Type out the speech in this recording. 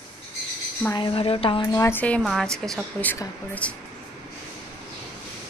মায়ের ঘরেও টাঙানো আছে, মা আজকে সব পরিষ্কার করেছে।